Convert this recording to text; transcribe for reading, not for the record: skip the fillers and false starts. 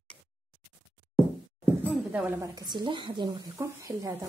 ونبداو على بركة الله. غادي نوريكم حل هذا.